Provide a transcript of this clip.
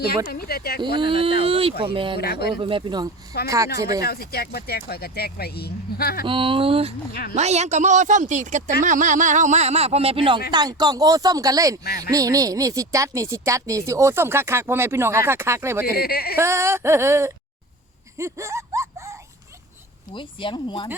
ไปบด มีแต่แจกคนน่ะล่ะเจ้า เอ้ยพ่อแม่นะโอ้ยพ่อแม่พี่น้อง พ่อแม่พี่น้อง คักเสียเด้ ว่าเจ้าสิแจกบ่แจกข่อยก็แจกไปเอง อืมมาหยังก็มาโอส้มติกันมามามาเฮามามาพ่อแม่พี่น้องตั้งกล้องโอส้มกันเลย นี่นี่นี่สิจัดนี่สิจัดนี่สิโอส้มคักๆพ่อแม่พี่น้องเอาคักๆเลยบ่ตัวนี้เฮ้อ อุ้ยเสียงหัว